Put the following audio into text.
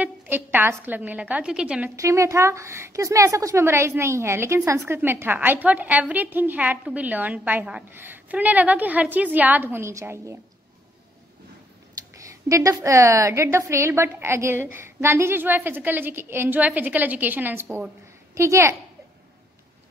एक टास्क लगने लगा, क्योंकि ज्योमेट्री में था कि उसमें ऐसा कुछ मेमोराइज नहीं है, लेकिन संस्कृत में था। I thought everything had to be learn by heart. फिर उन्हें लगा कि हर चीज याद होनी चाहिए। Did the frail but agile Gandhi ji enjoy physical education and sport? ठीक है।